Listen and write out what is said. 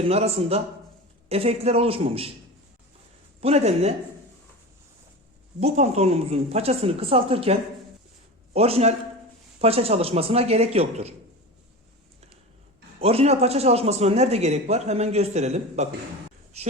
Arasında efektler oluşmamış. Bu nedenle bu pantolonumuzun paçasını kısaltırken orijinal paça çalışmasına gerek yoktur. Orijinal paça çalışmasına nerede gerek var? Hemen gösterelim. Bakın.